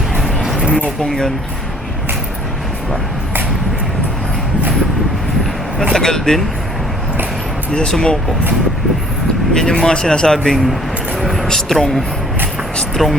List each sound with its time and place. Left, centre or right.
6.0 s speech: centre
7.9 s speech: centre
9.5 s speech: centre
11.2 s vehicle: centre
11.5 s speech: centre